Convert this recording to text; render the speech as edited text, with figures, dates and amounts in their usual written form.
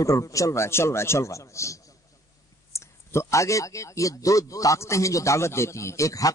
चल रहा है, चल रहा है, चल रहा है। तो आगे ये दो ताकतें हैं जो दावत देती हैं, एक हक।